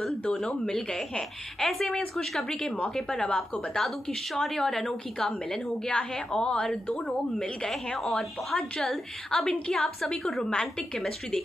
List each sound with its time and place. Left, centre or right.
0.4 s a woman's voice: centre
3.7 s a woman's voice: centre; by 7.0 s left
7.6 s a woman's voice: centre